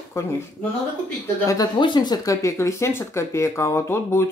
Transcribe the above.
Конечно. Ну, надо купить тогда. Этот 80 копеек или 70 копеек, а вот тот будет.